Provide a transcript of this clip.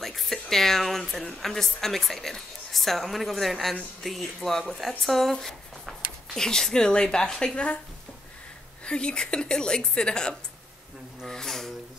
Like sit downs, and I'm excited. So I'm gonna go over there and end the vlog with Etzel. You're just gonna lay back like that? Are you gonna like sit up? No, not really.